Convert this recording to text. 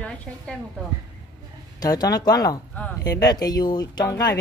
Thở cho nó quán lò. Thì bé thì dù trong cái.